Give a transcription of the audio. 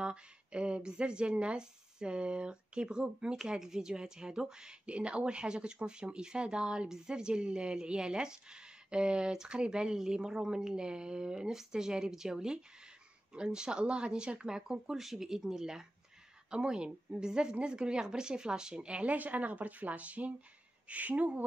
بزاف ديال الناس كيبغيو مثل هاد الفيديوهات هادو، لأن أول حاجة كتكون فيهم افاده لبزاف ديال العيالات تقريبا اللي مروا من نفس التجارب ديالي. ان شاء الله غادي نشارك معكم كل شيء بإذن الله. المهم بزاف الناس قالوا لي غبرتي ف la chaîne، علاش أنا غبرت ف la chaîne؟ شنو هو؟